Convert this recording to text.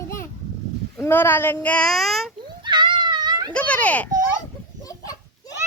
இன்னொரு ஆள் எங்க? இங்க பாரு.